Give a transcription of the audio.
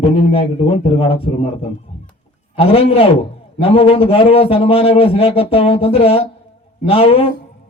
ಬೆನ್ನಿನ ಮ್ಯಾಗ ಇಟ್ಕೊಂಡು ತಿರುಗಾಡಕ್ ಶುರು ಮಾಡ್ತಂತ. ಅದ್ರಂಗ ನಾವು ನಮಗೊಂದು ಗೌರವ ಸನ್ಮಾನಗಳು ಸಿಗಾಕತ್ತಾವ ಅಂತಂದ್ರ ನಾವು.